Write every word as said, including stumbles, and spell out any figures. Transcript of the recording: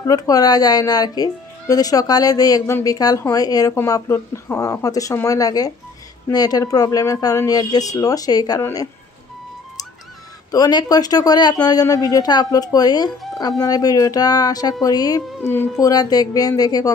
Upload করা যায় না আর কি। যদি সকালে দিই একদম বিকাল হয়, এরকম আপলোড হতে সময় লাগে, নেটের প্রবলেমের কারণে, নেট যে স্লো সেই কারণে। তো অনেক কষ্ট করে আপনাদের জন্য ভিডিওটা আপলোড করি। আপনারা ভিডিওটা আশা করি পুরা দেখবেন, দেখে।